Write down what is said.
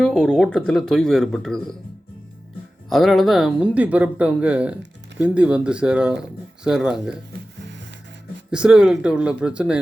ஒரு ஓட்டத்தில் தொய்வு ஏற்பட்டுருது. அதனால தான் முந்தி புறப்பட்டவங்க பிந்தி வந்து சேர்றாங்க. இஸ்ரவேல்கிட்ட உள்ள பிரச்சனை.